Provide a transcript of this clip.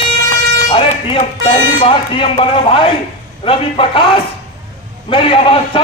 अरे डीएम, पहली बार डीएम बने भाई रवि प्रकाश, मेरी आवाज।